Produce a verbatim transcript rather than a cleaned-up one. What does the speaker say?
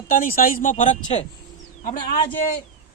પત્તાની સાઇઝમાં ફરક છે. આપણે આ જે.